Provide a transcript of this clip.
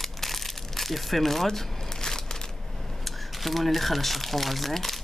יפה מאוד. ובואו נלך על השחור הזה.